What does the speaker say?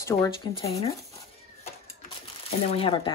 Storage container. And then we have our